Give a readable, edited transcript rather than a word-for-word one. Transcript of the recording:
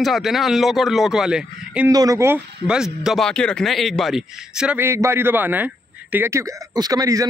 आते हैं ना अनलॉक और लॉक वाले, इन दोनों को बस दबा के रखना है एक बारी, सिर्फ एक बारी दबाना है, ठीक है। क्योंकि उसका मैं रीज़न।